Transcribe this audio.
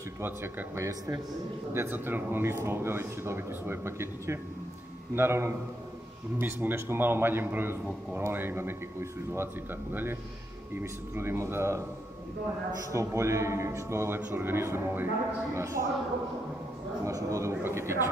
Situacija kakva jeste. Deca trenutno nisu ovde, ali će dobiti svoje paketiće. Naravno, mi smo u nešto malo manjem broju zbog korone, ima neki koji su u izolaciji i tako dalje. I mi se trudimo da što bolje i što lepše organizujemo našu dodelu paketića.